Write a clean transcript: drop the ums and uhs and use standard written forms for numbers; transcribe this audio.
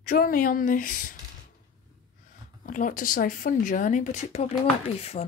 Join me on this, I'd like to say fun journey, but it probably won't be fun.